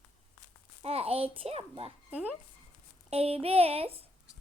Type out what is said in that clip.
Ha, eğitiyor mu? Hı hı. Evimiz.